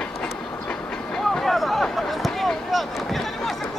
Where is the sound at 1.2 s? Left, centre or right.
Centre.